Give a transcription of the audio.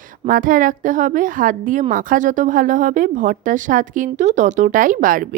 মাথায় রাখতে হবে, হাত দিয়ে মাখা যত ভালো হবে ভর্তার স্বাদ কিন্তু ততটাই বাড়বে।